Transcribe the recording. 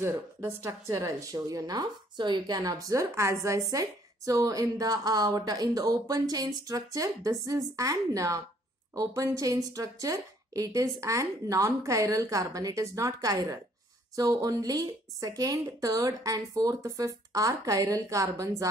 The structure I'll show you now. So you can observe, as I said, so in the open chain structure, this is an open chain structure. It is an non-chiral carbon. It is not chiral. So only second, third and fourth, fifth are chiral carbons.